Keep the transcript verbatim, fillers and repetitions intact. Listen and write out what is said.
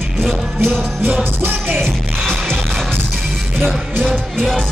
Ro, ro, ro, fuerte. Ro, ro, ro.